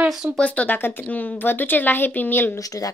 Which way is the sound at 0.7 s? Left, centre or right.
Left.